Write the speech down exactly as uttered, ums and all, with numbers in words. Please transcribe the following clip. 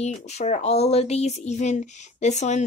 For all of these, even this one.